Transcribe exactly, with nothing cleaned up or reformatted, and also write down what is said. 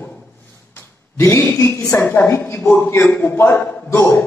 Delete की की संख्या भी कीबोर्ड के ऊपर दो है।